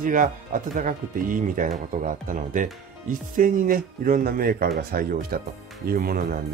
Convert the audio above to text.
が暖かくていいみたいなことがあったので、一斉にね、いろんなメーカーが採用したというものなん。